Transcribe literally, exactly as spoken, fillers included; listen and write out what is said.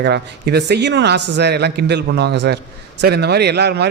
இதை செய்யணும்னு ஆசை சார், எல்லாம் கிண்டல் பண்ணுவாங்க சார். சார் இந்த மாதிரி எல்லாரும் மாதிரி.